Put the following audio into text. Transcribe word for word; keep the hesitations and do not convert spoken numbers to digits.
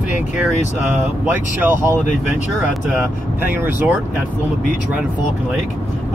And Carrie's uh, White Shell Holiday Venture at uh, Penguin Resort at Faloma Beach, right at Falcon Lake.